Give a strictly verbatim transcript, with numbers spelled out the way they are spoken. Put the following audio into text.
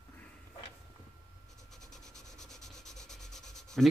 When you